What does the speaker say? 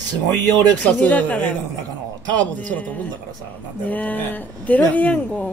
すごいよ、レクサス。国だから。映画の中のターボで空飛ぶんだからさ、なんだろうとね。ね、デロリアン号。